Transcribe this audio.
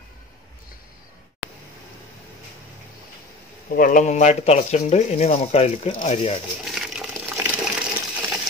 വെള്ളം നന്നായിട്ട് തിളച്ചിട്ടുണ്ട്. ഇനി നമുക്കതിലേക്ക് അരി ആഡ് ചെയ്യാം.